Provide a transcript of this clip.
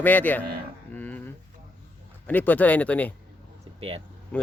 แม่เตี่ย อันนี้เปิดเท่าไหร่เนี่ยตัวนี้ 18